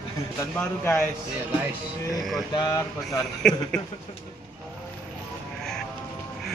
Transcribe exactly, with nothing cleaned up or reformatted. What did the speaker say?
Dan baru guys. Iya guys. Eh, kodar, kodar.